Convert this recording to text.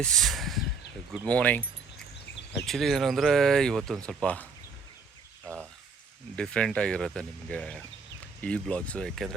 Good morning. Actually ಏನಂದರೆ, ಇವತ್ತೊಂದು ಸ್ವಲ್ಪ ಡಿಫ್ರೆಂಟಾಗಿರುತ್ತೆ ನಿಮಗೆ ಈ ವ್ಲಾಗ್ಸು. ಯಾಕೆಂದರೆ